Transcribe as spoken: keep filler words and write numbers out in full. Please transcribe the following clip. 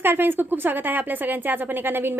नमस्कार फ्रेंड्स, खूप खूप स्वागत आहे आपल्या सगळ्यांचे. आज आपण एका नवीन.